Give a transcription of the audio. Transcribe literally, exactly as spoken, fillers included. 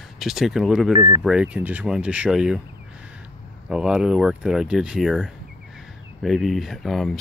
Just taking a little bit of a break and just wanted to show you a lot of the work that I did here. Maybe um,